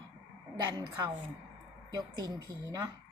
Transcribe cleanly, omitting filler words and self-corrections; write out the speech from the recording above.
ดันเข่า ยกตีนผีเนาะ